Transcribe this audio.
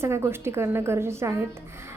सगळ्या गोष्टी करणं गरजेचं आहेत.